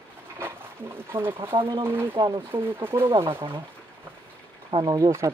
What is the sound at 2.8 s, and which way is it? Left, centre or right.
Speech, right.